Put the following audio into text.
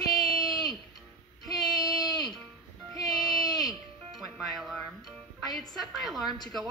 Pink, pink, pink, went my alarm. I had set my alarm to go